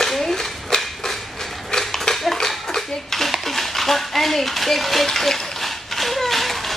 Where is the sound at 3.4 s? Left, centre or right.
Centre.